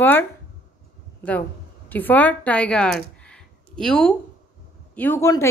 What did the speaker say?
For দাও, T for tiger. U, U কোনটা?